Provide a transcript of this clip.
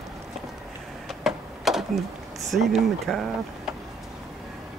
Getting the seat in the car.